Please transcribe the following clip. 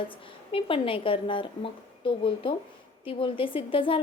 मी पण नाही करणार. मग तो बोलतो, ती बोलते सिद्ध झालं.